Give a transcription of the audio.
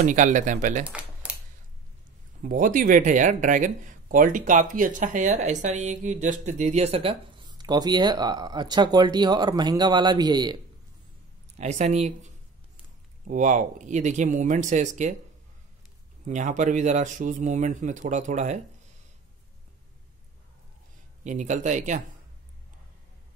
निकाल लेते हैं पहले। बहुत ही वेट है यार ड्रैगन, क्वालिटी काफ़ी अच्छा है यार, ऐसा नहीं है कि जस्ट they दिया सर का, काफ़ी है, अच्छा क्वालिटी है और महंगा वाला भी है ये, ऐसा नहीं है। वाह, ये देखिए मूवमेंट्स है इसके, यहाँ पर भी ज़रा शूज़ मूवमेंट में थोड़ा थोड़ा है। ये निकलता है क्या?